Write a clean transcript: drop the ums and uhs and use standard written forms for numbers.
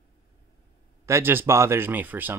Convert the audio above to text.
That just bothers me for some